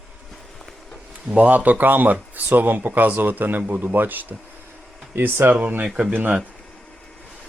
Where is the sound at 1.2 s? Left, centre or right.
Right.